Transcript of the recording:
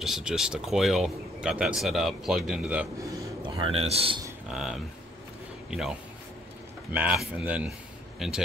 Just the coil, got that set up, plugged into the harness, you know, MAF, and then into